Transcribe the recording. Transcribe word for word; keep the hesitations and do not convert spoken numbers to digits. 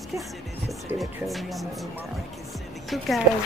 Yeah, so it's favorite trail in Yama Old Town. So guys,